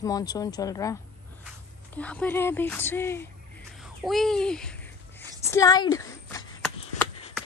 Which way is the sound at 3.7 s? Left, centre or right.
Centre.